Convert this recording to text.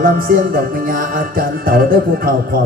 ลำเสียงดอกแม่ย่าอาจารย์เต๋าเด้อผู้ข้าขอ